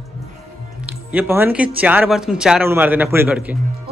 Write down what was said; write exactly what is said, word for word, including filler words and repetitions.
ये पहन के चार बार तुम चार राउंड मार देना पूरे घर के।